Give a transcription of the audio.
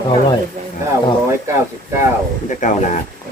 900 999 มันจะเก้าหนา